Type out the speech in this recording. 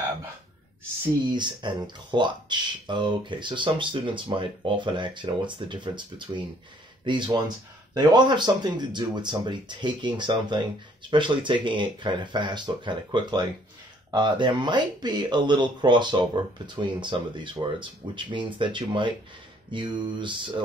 Seize and clutch. Okay, so some students might often ask, you know, what's the difference between these ones? They all have something to do with somebody taking something, especially taking it kind of fast or kind of quickly. There might be a little crossover between some of these words, which means that you might use,